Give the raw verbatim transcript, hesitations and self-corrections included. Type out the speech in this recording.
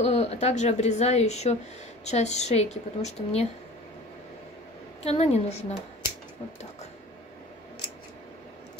А также обрезаю еще часть шейки, потому что мне она не нужна. Вот так.